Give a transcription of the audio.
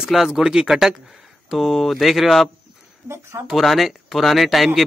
Class गुड़ की कटक। तो देख रहे हो आप पुराने पुराने टाइम के।